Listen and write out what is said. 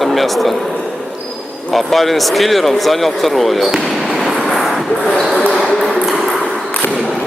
Место. А парень с киллером занял второе.